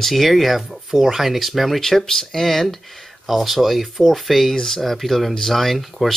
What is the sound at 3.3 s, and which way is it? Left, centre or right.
Speech, centre.